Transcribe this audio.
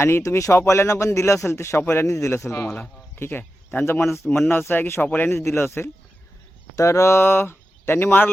आणि तुम्ही शॉपवाल्यांना पण दिलं असेल, तर शॉपवाल्यांनीच दिलं असेल तुम्हाला. ठीक आहे, त्यांचं म्हणणं असं आहे की शॉपवाल्यांनीच दिलं असेल, तर त्यांनी मारलं.